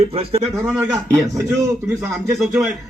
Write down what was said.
प्रश्न ठरवणार का? Yes. सचिव, तुम्ही आमचे सचिव आहेत.